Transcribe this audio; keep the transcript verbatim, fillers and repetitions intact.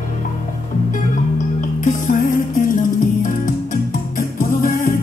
Qué suerte la mía, que puedo ver.